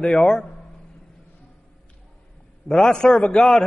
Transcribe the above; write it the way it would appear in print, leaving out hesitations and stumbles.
They are. But I serve a God.